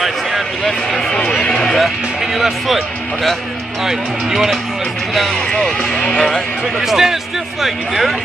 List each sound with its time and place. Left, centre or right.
0.7 s a sound: centre
2.3 s speech: centre
3.8 s speech: centre
5.8 s speech: left
6.1 s speech: centre
6.8 s speech: centre